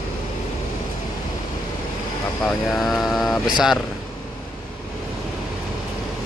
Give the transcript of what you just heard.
Kapalnya besar.